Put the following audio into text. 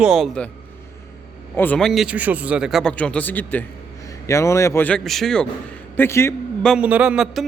Aldı. O zaman geçmiş olsun zaten, kapak contası gitti. Yani ona yapacak bir şey yok. Peki ben bunları anlattım.